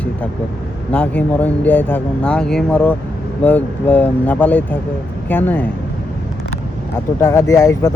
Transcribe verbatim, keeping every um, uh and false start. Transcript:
থাকো, না খেয়ে মরো ইন্ডিয়ায় থাকো, না খেয়ে মরো নেপালেই থাকো। কেন এত টাকা দিয়ে আসবে?